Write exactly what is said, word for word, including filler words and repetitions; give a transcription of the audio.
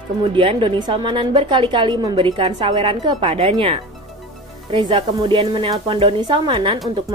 Kemudian Doni Salmanan berkali-kali memberikan saweran kepadanya. Reza kemudian menelpon Doni Salmanan untuk